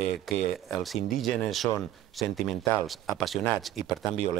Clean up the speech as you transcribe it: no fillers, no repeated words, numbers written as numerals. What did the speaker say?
Que els indígenes són sentimentals, apassionats i per tant violents.